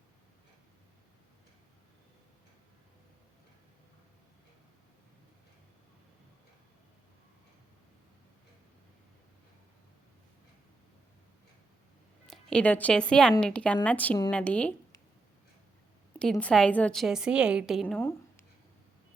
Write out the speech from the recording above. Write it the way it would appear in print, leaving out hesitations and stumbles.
ఇది వచ్చేసి అన్నిటికన్నా చిన్నది. దీని సైజు వచ్చేసి 18.